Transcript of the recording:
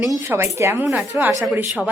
সবাই কেমন আছো? আশা করি সবাই।